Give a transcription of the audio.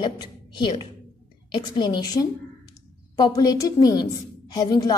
Here. Explanation. Populated means having